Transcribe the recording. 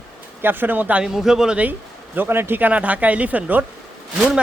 ক্যাপশনের মধ্যে আমি মুখে বলে দিই। দোকানের ঠিকানা ঢাকা এলিফেন্ট রোড, নূর।